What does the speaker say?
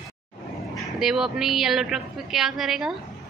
देवो अपनी yellow truck पे क्या करेगा?